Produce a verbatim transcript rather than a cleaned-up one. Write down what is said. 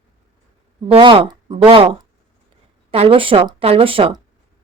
ব, ব। তালবস্য, তালবস্য।